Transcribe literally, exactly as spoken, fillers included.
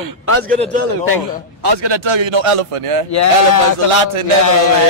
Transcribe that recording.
I was gonna tell you. Thank you. I was gonna tell you, you know elephant, yeah? Yeah. Elephant's the Latin name. Yeah, yeah,